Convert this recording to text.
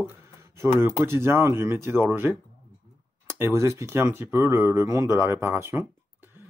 Sur le quotidien du métier d'horloger et vous expliquer un petit peu le monde de la réparation.